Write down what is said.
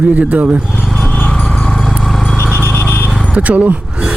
ঘুরিয়ে যেতে হবে। তো চলো।